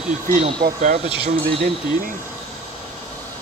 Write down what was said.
Il filo un po' aperto, ci sono dei dentini.